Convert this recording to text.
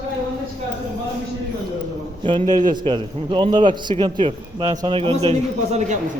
Hayvanları çıkartırım. Bana müşteri gönder o zaman. Göndereceğiz kardeşim. Onda bak sıkıntı yok. Ben sana göndereceğim. Ama senin gibi pazarlık yapmasın.